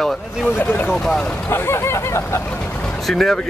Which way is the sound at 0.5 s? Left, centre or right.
Left.